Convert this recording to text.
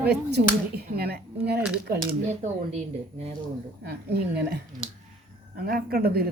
വെച്ചൂരി ഇങ്ങനെ ഇങ്ങനെ ഒരു കളിയുണ്ട്. ഇങ്ങനെ തോണ്ടിണ്ട്, ഇങ്ങനെ തോണ്ടും. ആ, ഇനി ഇങ്ങനെ അങ്ങനെയൊക്കെ ഉണ്ട് ഇതിൽ.